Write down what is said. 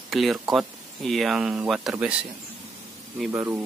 Clear coat yang water base ya. Ini baru.